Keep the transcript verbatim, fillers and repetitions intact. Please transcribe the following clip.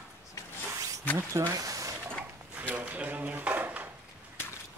That's all right. You got in there?